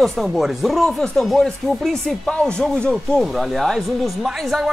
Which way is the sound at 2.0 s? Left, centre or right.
Centre.